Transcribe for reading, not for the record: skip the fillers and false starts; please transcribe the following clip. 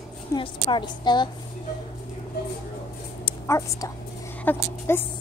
Here's the party stuff. Art stuff. Okay, this.